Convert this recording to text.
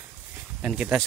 Dan kita